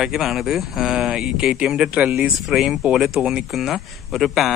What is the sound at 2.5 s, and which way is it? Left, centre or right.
Speech, centre.